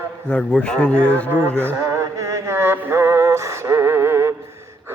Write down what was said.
Zagłośnienie jest duże. I niebiosy.